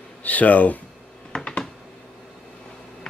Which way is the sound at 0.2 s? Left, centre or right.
Left.